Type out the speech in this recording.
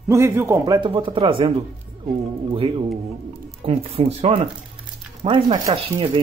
No review completo eu vou estar trazendo como que funciona, mas na caixinha vem